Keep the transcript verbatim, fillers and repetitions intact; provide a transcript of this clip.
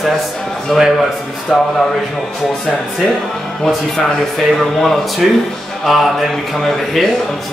And the way it works is we start with our original four scents here. Once you found your favorite one or two, uh, then we come over here onto